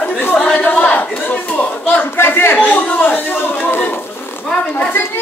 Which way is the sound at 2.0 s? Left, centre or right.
Left.